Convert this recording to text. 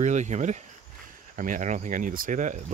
Really humid. I mean, I don't think I need to say that. It